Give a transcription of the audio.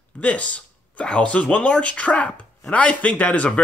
This. The house is one large trap. And I think that is a very